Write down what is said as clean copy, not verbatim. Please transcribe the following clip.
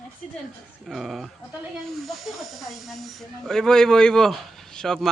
Accident. ও। ওটা লাগি আমি ভক্তি করতে পারি না নিচে। অইব, অইব, অইব। সব।